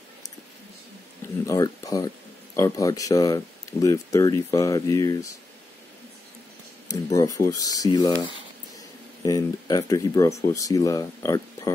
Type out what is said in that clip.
And Arpachshad lived 35 years and brought forth Selah. And after he brought forth Selah,